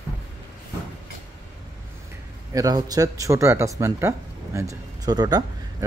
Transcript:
এটা হচ্ছে ছোট অ্যাটাচমেন্টটা, এই যে ছোটোটা। এটা।